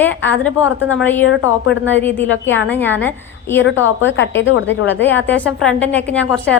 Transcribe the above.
അതിന് പുറത്ത് നമ്മൾ ഈ ഒരു ടോപ്പ് ഇടുന്ന രീതിയിലൊക്കെയാണ് ഞാൻ ഈ ഒരു ടോപ്പ് കട്ട് ചെയ്ത് കൊടുത്തിട്ടുള്ളത്. അത്യാവശ്യം ഫ്രണ്ട് നെക്ക് ഞാൻ കുറച്ച്